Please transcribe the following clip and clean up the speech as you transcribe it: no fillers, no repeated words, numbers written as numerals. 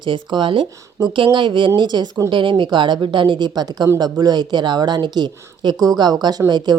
చేసుకోవాలి. ముఖ్యంగా ఇవన్నీ చేసుకుంటేనే మీకు ఆడబిడ్డ నిధి పథకం డబ్బులు అయితే రావడానికి ఎక్కువగా అవకాశం అయితే.